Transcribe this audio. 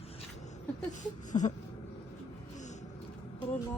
Puro.